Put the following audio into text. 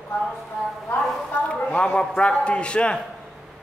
Mwahu pwe practice, eh?